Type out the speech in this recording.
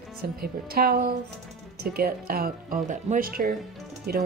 Some paper towels to get out all that moisture. You don't